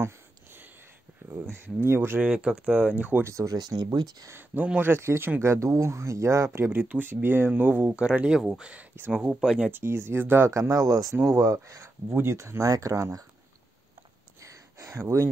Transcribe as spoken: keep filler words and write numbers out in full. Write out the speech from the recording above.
Мне уже как-то не хочется уже с ней быть. Но, может, в следующем году я приобрету себе новую королеву и смогу поднять, и звезда канала снова будет на экранах. Вы.